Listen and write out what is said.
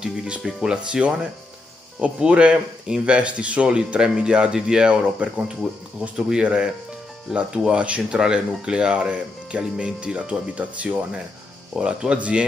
Motivi di speculazione, oppure investi soli 3 miliardi di euro per costruire la tua centrale nucleare che alimenti la tua abitazione o la tua azienda.